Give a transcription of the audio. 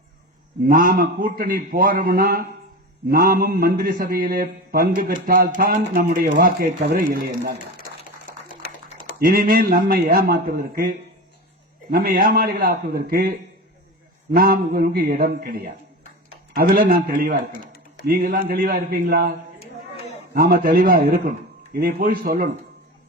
நாம கூட்டணி போறோம்னா நாமும் மந்திரி சபையிலே பங்கு பெற்றால் தான் நம்முடைய வாக்கை தவிர இல்லை என்றால், இனிமேல் நம்மை ஏமாற்றுவதற்கு, நம்மை ஏமாளிகள் ஆக்குவதற்கு நாம் உங்களுக்கு இடம் கிடையாது. அதுல நான் தெளிவா இருக்கிறேன். நீங்க எல்லாம் தெளிவா இருப்பீங்களா? நாம தெளிவா இருக்கணும். இதை போய் சொல்லணும்.